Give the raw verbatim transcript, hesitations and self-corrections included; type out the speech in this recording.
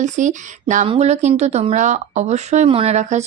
বলছি, নামগুলো কিন্তু তোমরা অবশ্যই মনে রাখার।